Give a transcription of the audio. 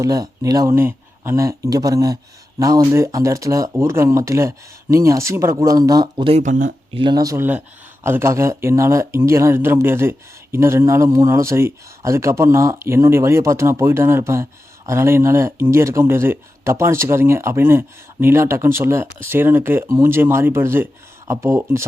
சொல்ல நிலா ஒன்று, அண்ணன் இங்கே பாருங்கள், நான் வந்து அந்த இடத்துல ஊர்க்காரங்க மத்தியில் நீங்கள் அசிங்கப்படக்கூடாதுன்னு தான் உதவி பண்ணேன், இல்லைன்னா சொல்ல. அதுக்காக என்னால் இங்கேயெல்லாம் இருந்துட முடியாது. இன்னும் 2 நாளும் 3 நாளும் சரி, அதுக்கப்புறம் நான் என்னுடைய வழியை பார்த்து நான் போயிட்டு தானே இருப்பேன். அதனால் என்னால் இங்கேயே இருக்க முடியாது, தப்பாக நினச்சிக்காதீங்க அப்படின்னு நிலா டக்குன்னு சொல்ல சேரனுக்கு மூஞ்சே மாறி போயிடுது. அப்போது இந்த